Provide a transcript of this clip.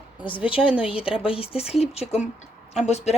Звичайно, її треба їсти з хлібчиком або з.